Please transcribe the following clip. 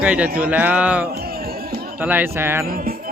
ใกล้จะจุดแล้ว ตะไลแสน